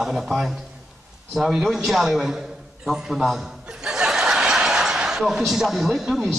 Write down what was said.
Having a pint. So how are you doing, Charlie? He went, not for man. No, because he'd had his lip done, you.